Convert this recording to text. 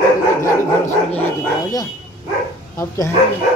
ध्यान भरोसा ये आ गया। अब क्या है?